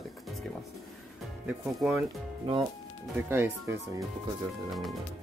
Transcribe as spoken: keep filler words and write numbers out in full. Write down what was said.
でくっつけます。で、ここのでかいスペースを有効活用するために。